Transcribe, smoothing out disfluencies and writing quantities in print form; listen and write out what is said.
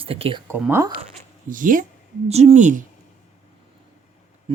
З таких комах є джміль.